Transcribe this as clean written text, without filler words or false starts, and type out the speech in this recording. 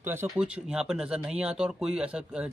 तो ऐसा कुछ यहाँ पर नज़र नहीं आता और कोई ऐसा।